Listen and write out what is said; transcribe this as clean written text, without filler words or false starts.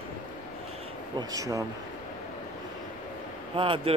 But,